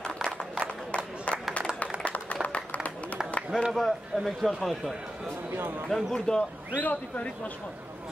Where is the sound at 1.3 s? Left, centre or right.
Left.